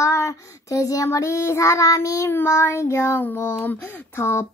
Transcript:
돼지머리 사람인 멀경몸.